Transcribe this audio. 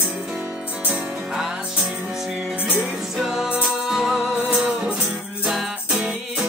発信するぞ。辛い。